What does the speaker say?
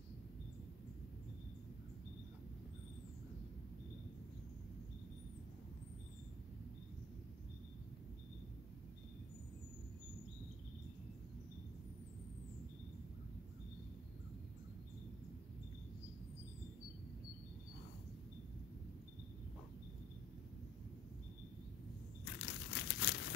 (no speech)